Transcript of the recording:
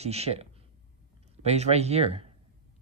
See shit. But he's right here.